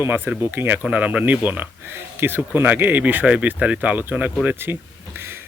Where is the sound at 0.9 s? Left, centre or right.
Right.